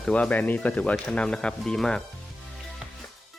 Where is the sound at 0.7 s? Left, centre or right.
Centre.